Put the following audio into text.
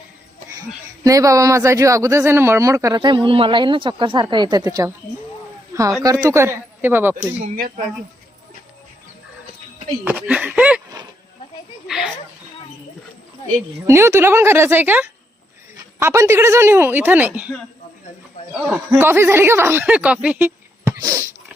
नाही बाबा, माझा जीव अगोदरच आहे ना मळमळ करत आहे, म्हणून मला आहे ना चक्कर सारखं येतं त्याच्यावर. हा, कर तू कर ते बाबा. पूजा न्यू, तुला पण करायचं आहे का? आपण तिकडे जाऊन येऊ, इथं नाही. कॉफी झाली का बाबा? कॉफी.